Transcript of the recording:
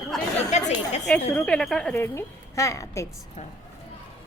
एकच एकच. हे सुरू केलं का रेडनी? हां, तेच, हां.